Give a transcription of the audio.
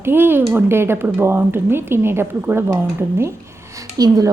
వండేటప్పుడు బాగుంటుంది, తినేటప్పుడు కూడా బాగుంటుంది. ఇందులో.